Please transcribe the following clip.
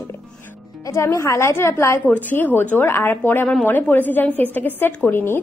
এটা আমি highlighter apply করছি হোজোর, আর পরে আমার মনে পড়েছে যে আমি ফেসটাকে সেট করিনি।